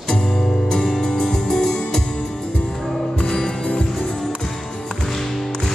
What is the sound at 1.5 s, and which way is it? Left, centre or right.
Music, centre.